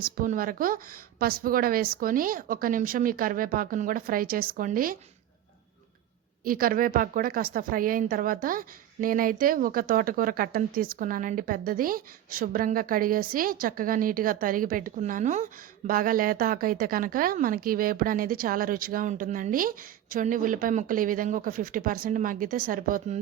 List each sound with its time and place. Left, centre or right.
0.0 s a woman's voice: right
6.4 s a woman's voice: right